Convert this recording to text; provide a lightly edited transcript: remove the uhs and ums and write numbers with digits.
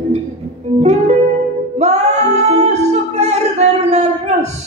Vas a perder la razón.